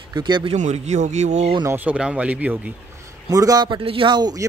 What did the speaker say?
क्योंकि अभी जो मुर्गी होगी वो 900 ग्राम वाली भी होगी। मुर्गा पटले जी, हाँ ये।